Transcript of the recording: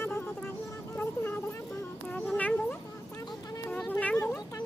दोस्त है तुम्हारा? बोलो तुम्हारा दोस्त क्या है? तो अपना नाम बोलो, अपना नाम बोलो।